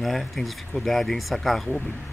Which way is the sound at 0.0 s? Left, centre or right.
Centre.